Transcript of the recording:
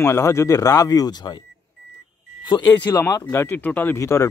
ময়লা হয় যদি রাফ ইউজ হয়। তো এই ছিল আমার গাড়িটির টোটালি ভিতরের।